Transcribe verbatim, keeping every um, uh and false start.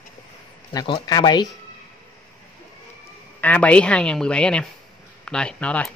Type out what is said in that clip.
Là con A bảy A bảy hai nghìn mười bảy anh em. Đây, nó đây.